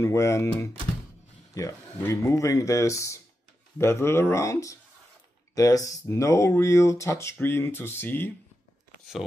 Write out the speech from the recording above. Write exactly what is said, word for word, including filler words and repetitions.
When yeah, removing this bezel around, there's no real touchscreen to see. So.